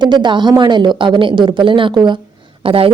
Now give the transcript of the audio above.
ദാഹമാണല്ലോ അവനെ ദുർബലനാക്കുക. അതായത്.